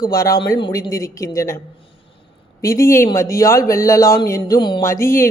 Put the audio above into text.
வராமல் முடிந்திருக்கின்றன. விதியை மதியால் வெல்லலாம் என்றும் மதியை